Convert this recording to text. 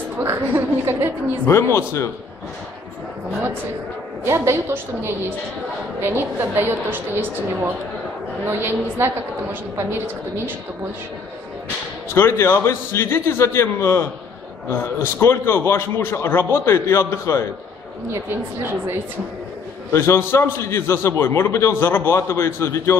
Никогда это не В изменилось. Эмоциях. В эмоциях. Я отдаю то, что у меня есть. Леонид отдает то, что есть у него. Но я не знаю, как это можно померить, кто меньше, кто больше. Скажите, а вы следите за тем, сколько ваш муж работает и отдыхает? Нет, я не слежу за этим. То есть он сам следит за собой? Может быть, он зарабатывается, ведь он